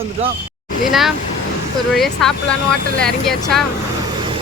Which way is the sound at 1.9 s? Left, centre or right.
Centre.